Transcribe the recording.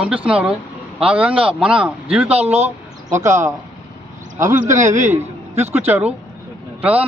పంపిస్తున్నారు. ఆ విధంగా మన జీవితాల్లో ఒక అభివృద్ధి అనేది తీసుకొచ్చారు. ప్రధాన.